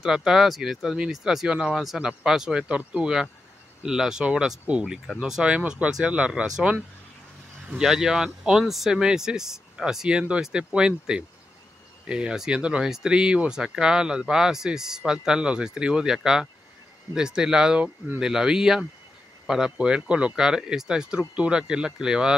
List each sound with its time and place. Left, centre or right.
0.0 s speech: centre
7.6 s speech: centre